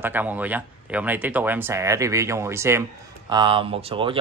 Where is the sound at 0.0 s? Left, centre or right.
Centre.